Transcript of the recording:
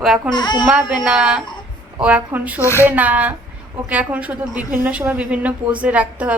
ও এখন ঘুমাবে না, ও এখন শোবে না, ওকে এখন শুধু বিভিন্ন সময় বিভিন্ন পোজে রাখতে হবে।